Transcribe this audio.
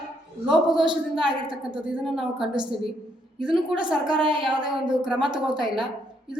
ಲೋಪದೋಷದಿಂದ ಆಗಿರ್ತಕ್ಕಂಥದ್ದು. ಇದನ್ನು ನಾವು ಖಂಡಿಸ್ತೀವಿ. ಇದನ್ನು ಕೂಡ ಸರ್ಕಾರ ಯಾವುದೇ ಒಂದು ಕ್ರಮ ತಗೊಳ್ತಾ ಇಲ್ಲ. ಇದು.